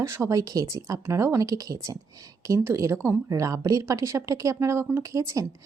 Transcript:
সবাই খেয়েছি, আপনারাও অনেকে খেয়েছেন, কিন্তু এরকম রাবড়ির পাটিসাপটা কি আপনারা কখনো খেয়েছেন?